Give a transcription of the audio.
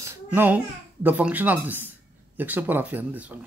Now the function of this x to the power of n, this function.